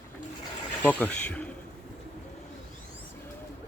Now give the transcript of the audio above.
Pokaż się.